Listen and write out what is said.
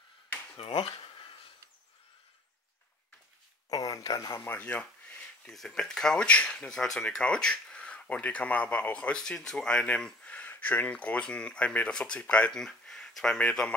So. Und dann haben wir hier diese Bettcouch. Das ist also eine Couch. Und die kann man aber auch ausziehen zu einem schönen großen 1,40 Meter breiten, 2 Meter.